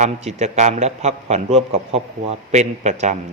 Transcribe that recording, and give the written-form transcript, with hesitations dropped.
ำกิจกรรมและพักผ่อนร่วมกับครอบครัวเป็นประจำ